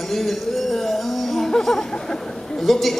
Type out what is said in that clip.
Nu, dan gaot die